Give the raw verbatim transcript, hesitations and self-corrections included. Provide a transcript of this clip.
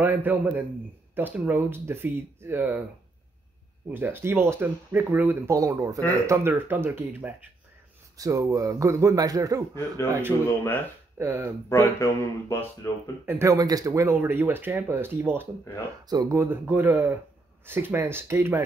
Brian Pillman and Dustin Rhodes defeat, uh, who's that? Steve Austin, Rick Rude, and Paul Orndorff in a Thunder Thunder Cage match. So uh, good good match there too. Yeah, that was a good little match. Uh, Brian Pillman was busted open. And Pillman gets the win over the U S champ, uh, Steve Austin. Yeah. So good, good uh, six-man cage match.